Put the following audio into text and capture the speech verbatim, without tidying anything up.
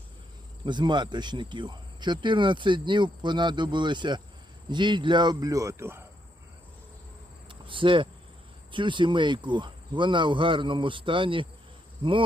З маточників. чотирнадцять днів понадобилося їй для обльоту. Все, цю сімейку, вона в гарному стані.